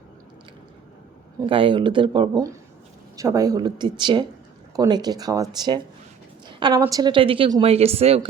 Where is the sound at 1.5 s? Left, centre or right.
Right.